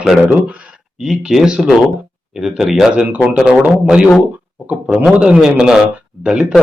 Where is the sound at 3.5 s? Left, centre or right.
Centre.